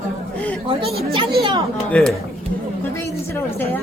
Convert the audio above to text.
골뱅이 짱이요. 네. 골뱅이 드시러 오세요.